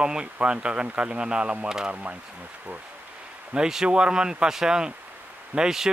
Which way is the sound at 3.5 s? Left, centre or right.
Centre.